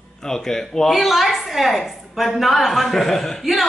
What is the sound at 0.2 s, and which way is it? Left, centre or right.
A woman's voice, centre.